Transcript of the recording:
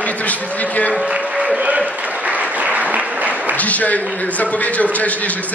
Dmitrym Świetlikiem. Dzisiaj zapowiedział wcześniej, że chce